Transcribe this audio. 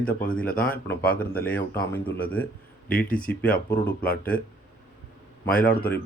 இந்த பகுதியில் தான் இப்போ நம்ம பார்க்குற இந்த லே அவுட்டும் அமைந்துள்ளது. DTCP approved plot, Mayiladuthurai.